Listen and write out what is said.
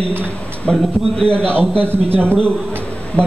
మరి ముఖ్యమంత్రి గారికి అవకాశం ఇచ్చినప్పుడు మరి.